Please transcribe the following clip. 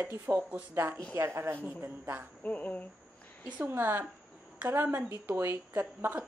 Ti focus da iti ar-aramiden da. Isu nga karaman ditoy ket.